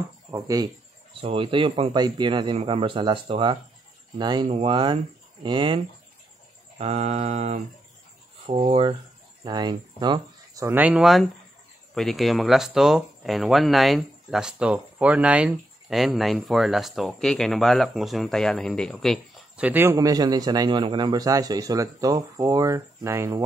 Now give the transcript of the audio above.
Okay. So, ito yung pang 5 PM natin mga numbers na last to ha. 9, 1, and 4, 9, no? So, 9, 1, pwede kayo mag last 2, and 1, 9, last 2. 4, 9, and 9, 4, last 2. Okay, kayo nang bahala kung gusto yung taya na hindi. Okay. So, ito yung combination din sa 9, 1 ng numbers ha. So, isulat ito, 4, 9, 1.